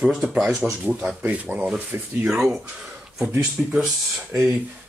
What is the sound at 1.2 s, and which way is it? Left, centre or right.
Speech, right.